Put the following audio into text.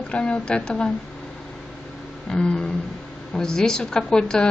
Кроме вот этого. Вот здесь вот какой-то